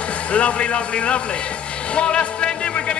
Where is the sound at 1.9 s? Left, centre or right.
Left.